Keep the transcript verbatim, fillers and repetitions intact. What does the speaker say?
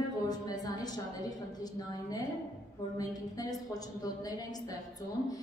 Որ մեզանից շատերի խնդիրն այն է, որ մենք ինքներս խոչընդոտներ ենք ստեղծում։